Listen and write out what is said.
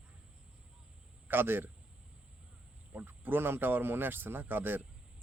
কাদের, ওর পুরো নামটা আমার মনে আসছে না, কাদের।